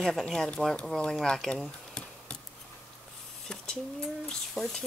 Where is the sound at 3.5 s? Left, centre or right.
Centre.